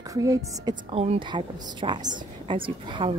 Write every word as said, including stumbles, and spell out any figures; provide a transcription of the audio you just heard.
Creates its own type of stress, as you probably